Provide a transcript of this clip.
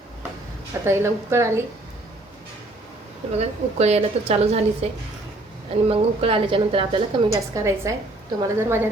आता याला उकळ आली. बघा, उकळ यायला तर चालू झालीच आहे. आणि मग उकळ आल्याच्यानंतर आपल्याला कमी गॅस करायचा आहे. तुम्हाला जर माझ्या